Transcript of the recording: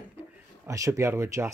I should be able to adjust.